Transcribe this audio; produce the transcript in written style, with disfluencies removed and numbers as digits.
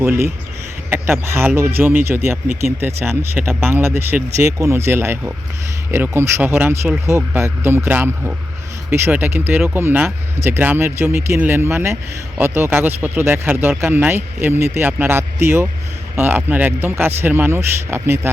বলি, একটা ভালো জমি যদি আপনি কিনতে চান, সেটা বাংলাদেশের যে কোনো জেলায় হোক, এরকম শহরাঞ্চল হোক বা একদম গ্রাম হোক, বিষয়টা কিন্তু এরকম না যে গ্রামের জমি কিনলেন মানে অত কাগজপত্র দেখার দরকার নাই, এমনিতেই আপনার আত্মীয়, আপনার একদম কাছের মানুষ, আপনি।